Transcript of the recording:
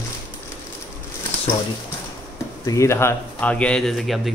Sorry, तो ये रहा, आ गया है जैसे कि आप देख।